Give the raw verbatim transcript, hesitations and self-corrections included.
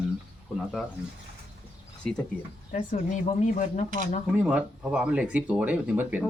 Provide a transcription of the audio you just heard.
คุณเอาแตอันศรีสะเกษ แต่สูตรนี้บ่มีเบิดเนาะพ่อเนาะ เขามีหมดเพราะว่ามันเลขสิบตัวเด้มันถึงมันเป็น